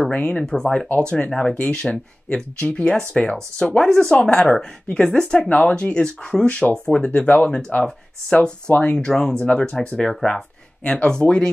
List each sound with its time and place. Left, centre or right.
0.1 s speech: left
0.5 s speech: centre
0.9 s speech: centre
9.4 s speech: left